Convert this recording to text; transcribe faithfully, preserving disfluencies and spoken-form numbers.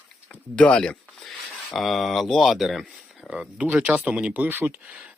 Далі. А, Лоадери. Е, Дуже часто мені пишуть.